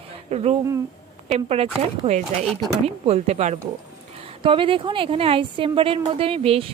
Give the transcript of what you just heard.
Room temperature হয়ে যায়, এইটুকুনি বলতে পারবো। তবে দেখুন, এখানে আইস চেম্বারের মধ্যে আমি বেশ